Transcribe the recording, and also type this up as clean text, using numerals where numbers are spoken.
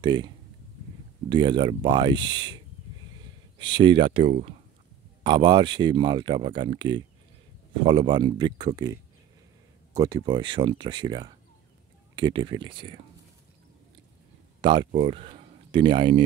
2022 সেই রাতেও আবার সেই মালটা বাগানকে, ফলবান বৃক্ষকে কতিপয় সন্ত্রাসীরা কেটে ফেলেছে। তারপর তিনি আইনের